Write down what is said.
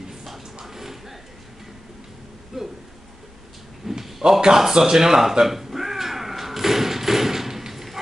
Oh cazzo, ce n'è un'altra.